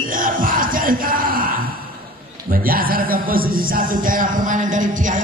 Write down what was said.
Lepas dari kanan. Menyasar ke posisi satu daerah permainan dari Dia.